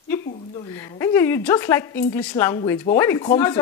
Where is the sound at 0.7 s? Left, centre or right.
Centre.